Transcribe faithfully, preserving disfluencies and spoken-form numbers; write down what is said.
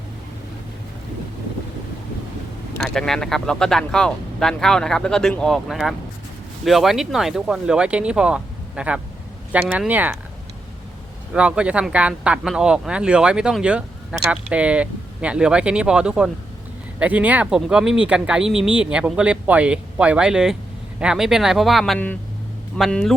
จากนั้นนะครับเราก็ดันเข้าดันเข้านะครับ แล้วก็ดึงออกนะครับ เหลือไว้นิดหน่อยทุกคนเหลือไว้แค่นี้พอนะครับ จากนั้นเนี่ย เราก็จะทำการตัดมันออกนะเหลือไว้ไม่ต้องเยอะนะครับ แต่เนี่ยเหลือไว้แค่นี้พอทุกคน แต่ทีเนี้ยผมก็ไม่มีกรรไกรไม่มีมีดไงผมก็เลยปล่อยปล่อยไว้เลยนะครับไม่เป็นไรเพราะว่ามัน มัน